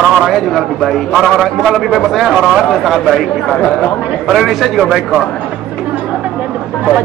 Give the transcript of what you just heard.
Orang-orangnya juga lebih baik. Orang-orang bukan lebih baik, maksudnya orang-orang sudah sangat baik di sana. Orang Indonesia juga baik kok.